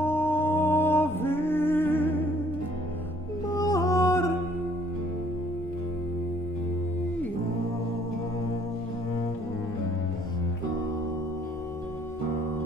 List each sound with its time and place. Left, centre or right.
0.0 s music: centre
3.4 s music: centre